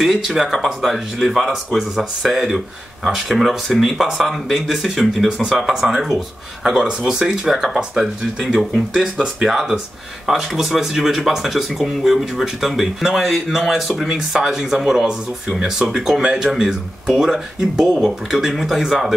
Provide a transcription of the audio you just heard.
Se tiver a capacidade de levar as coisas a sério, acho que é melhor você nem passar dentro desse filme, entendeu? Senão você vai passar nervoso. Agora, se você tiver a capacidade de entender o contexto das piadas, acho que você vai se divertir bastante, assim como eu me diverti também. Não é sobre mensagens amorosas o filme, é sobre comédia mesmo, pura e boa, porque eu dei muita risada.